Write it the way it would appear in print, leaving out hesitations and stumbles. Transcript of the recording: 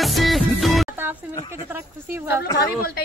आपसे मिलके जितना खुशी हुआ। सब लोग भाभी बोलते।